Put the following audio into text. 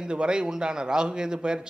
வரை உண்டான ராகுகேது பயிற்சி.